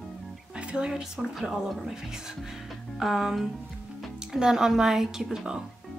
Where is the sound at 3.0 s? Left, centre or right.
Centre.